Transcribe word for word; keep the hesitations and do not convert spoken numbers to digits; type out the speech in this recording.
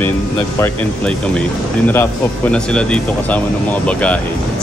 Nag-park and fly kami. Dinrop off ko na sila dito kasama ng mga bagahe.